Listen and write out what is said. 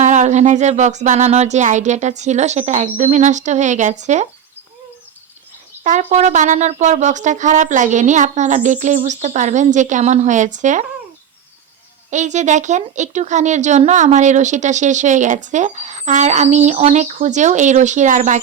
Organiser box বানানোর যে আইডিয়াটা ছিল সেটা একদমই নষ্ট হয়ে গেছে। তারপরও বানানোর পর বক্সটা খারাপ লাগেনি, আপনারা দেখলেই বুঝতে পারবেন যে কেমন হয়েছে। এই যে দেখেন, একটুখানির জন্য আমার এই রশিটা শেষ হয়ে গেছে। আর আমি অনেক খুঁজেও এই রশির আর বাকি।